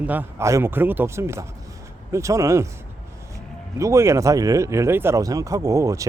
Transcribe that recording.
아유, 뭐 그런 것도 없습니다. 저는 누구에게나 다 열려 있다라고 생각하고.